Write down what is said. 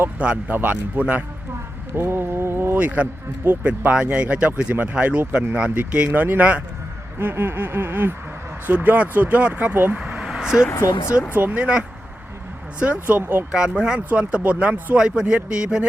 อกทานตะวันพุ้นนะ โอ้ย คันปลูกเป็นป่าใหญ่ เขาเจ้าคือสิมาถ่ายรูปกันงามดีเก่งเนาะนี่นะ สุดยอด สุดยอดครับผม ซื่นสม ซื่นสมนี่นะ ซื่นสมองค์การบริหารส่วนตำบลน้ำสวย เพิ่นเฮ็ดดี เพิ่นเฮ็